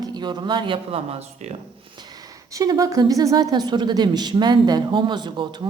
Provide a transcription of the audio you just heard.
Yorumlar yapılamaz diyor. Şimdi bakın, bize zaten soruda demiş Mendel homozigot.